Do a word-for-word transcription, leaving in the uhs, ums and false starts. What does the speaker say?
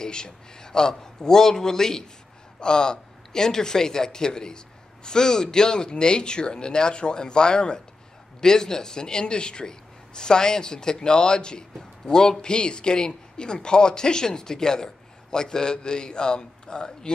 Uh, world relief, uh, interfaith activities, food, dealing with nature and the natural environment, business and industry, science and technology, world peace, getting even politicians together, like the, the um, uh,